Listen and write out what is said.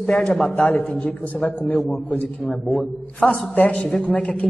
Perde a batalha, tem dia que você vai comer alguma coisa que não é boa. Faça o teste, vê como é que aquele